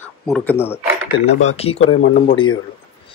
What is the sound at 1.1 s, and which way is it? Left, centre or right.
Speech, centre.